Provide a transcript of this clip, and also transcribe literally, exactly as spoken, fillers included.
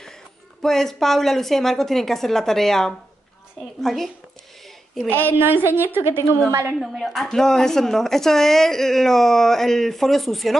Pues Paula, Lucía y Marcos tienen que hacer la tarea Sí. aquí. Y mira. Eh, no enseñé esto que tengo muy malos números. Aquí no, eso no. Esto es lo, el folio sucio, ¿no?